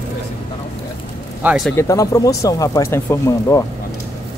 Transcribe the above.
Esse aqui tá na oferta. Ah, esse aqui tá na promoção, o rapaz tá informando, ó.